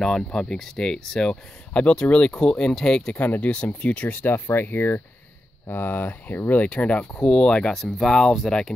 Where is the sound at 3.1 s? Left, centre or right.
Left.